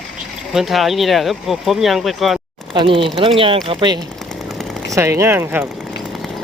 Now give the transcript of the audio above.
เพิ่นถ่าอยู่นี่แหละแล้วผมยางไปก่อน อันนี้กำลังยางเขาไป ใส่งานครับ